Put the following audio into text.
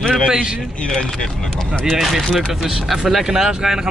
Iedereen is weer gelukkig. Nou, iedereen is weer gelukkig, dus even lekker naar huis rijden.